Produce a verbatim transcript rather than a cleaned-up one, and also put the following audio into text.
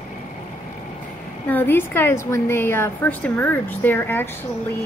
Now these guys, when they uh, first emerge, they're actually